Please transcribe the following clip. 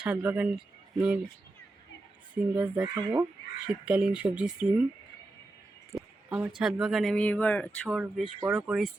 ছাদ বাগানের সিম গাছ দেখাবো, শীতকালীন সবজি সিম। আমার ছাদ বাগানে আমি এবার ছড় বেশ বড় করেছি।